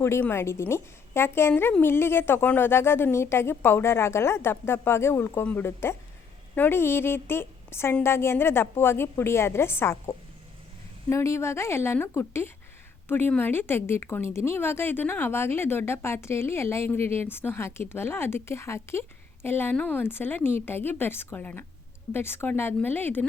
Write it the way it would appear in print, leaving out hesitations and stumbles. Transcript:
ಪುಡಿ ಮಾಡಿದ್ದೀನಿ. ಯಾಕೆ ಅಂದರೆ ಮಿಲ್ಲಿಗೆ ತೊಗೊಂಡೋದಾಗ ಅದು ನೀಟಾಗಿ ಪೌಡರ್ ಆಗಲ್ಲ, ದಪ್ಪ ದಪ್ಪಾಗೆ ಉಳ್ಕೊಂಬಿಡುತ್ತೆ. ನೋಡಿ, ಈ ರೀತಿ ಸಣ್ಣದಾಗಿ ಅಂದರೆ ದಪ್ಪವಾಗಿ ಪುಡಿ ಆದರೆ ಸಾಕು. ನೋಡಿ, ಇವಾಗ ಎಲ್ಲನೂ ಕುಟ್ಟಿ ಪುಡಿ ಮಾಡಿ ತೆಗೆದಿಟ್ಕೊಂಡಿದ್ದೀನಿ. ಇವಾಗ ಇದನ್ನು ಆವಾಗಲೇ ದೊಡ್ಡ ಪಾತ್ರೆಯಲ್ಲಿ ಎಲ್ಲ ಇಂಗ್ರೀಡಿಯೆಂಟ್ಸ್ನು ಹಾಕಿದ್ವಲ್ಲ, ಅದಕ್ಕೆ ಹಾಕಿ ಎಲ್ಲನೂ ಒಂದು ಸಲ ನೀಟಾಗಿ ಬೆರೆಸ್ಕೊಳ್ಳೋಣ. ಬೆರೆಸ್ಕೊಂಡಾದ್ಮೇಲೆ ಇದನ್ನು.